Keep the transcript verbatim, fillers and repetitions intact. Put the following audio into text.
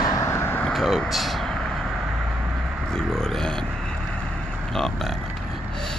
The coach. Zero it in. Oh man, I can't.